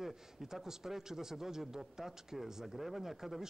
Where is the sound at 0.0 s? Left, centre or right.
Centre.